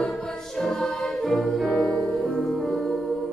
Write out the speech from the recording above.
What shall I do?